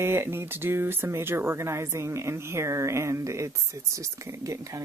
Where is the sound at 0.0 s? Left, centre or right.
Right.